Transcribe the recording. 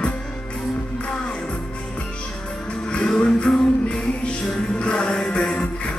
เพื่อวันพรุ่งนี้ฉันกลายเป็น